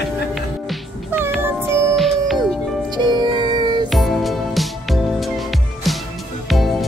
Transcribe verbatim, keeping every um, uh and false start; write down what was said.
One, two, cheers.